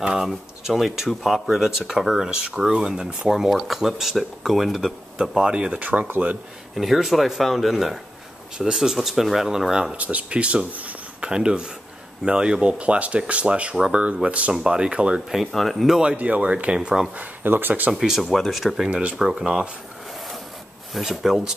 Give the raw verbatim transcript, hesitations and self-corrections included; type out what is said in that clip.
Um, it's only two pop rivets, a cover, and a screw, and then four more clips that go into the, the body of the trunk lid. And here's what I found in there. So this is what's been rattling around. It's this piece of kind of malleable plastic slash rubber with some body colored paint on it. No idea where it came from. It looks like some piece of weather stripping that is broken off. There's a build